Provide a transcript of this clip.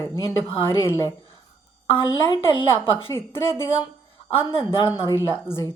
നീ എന്റെ ഭാര്യയല്ലേ? അല്ലായിട്ടല്ല, പക്ഷെ ഇത്രയധികം അന്ന് എന്താണെന്നറിയില്ല.